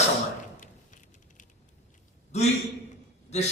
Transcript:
সময় দুই।